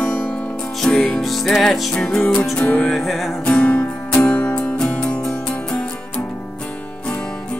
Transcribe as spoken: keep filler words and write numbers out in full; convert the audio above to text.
Changes that you dwell.